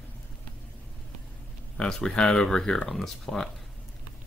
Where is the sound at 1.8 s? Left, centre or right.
Centre.